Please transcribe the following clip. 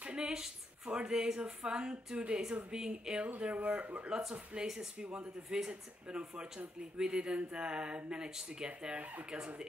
Finished. 4 days of fun, 2 days of being ill. There were lots of places we wanted to visit, but unfortunately we didn't manage to get there because of the